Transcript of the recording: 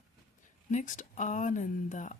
Next Ananda.